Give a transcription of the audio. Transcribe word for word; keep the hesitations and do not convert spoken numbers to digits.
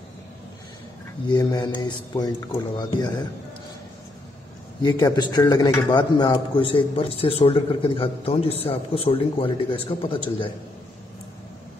ये मैंने इस पॉइंट को लगा दिया है। ये कैपेसिटर लगने के बाद मैं आपको इसे एक बार इससे सोल्डर करके दिखाता हूँ, जिससे आपको सोल्डरिंग क्वालिटी का इसका पता चल जाए।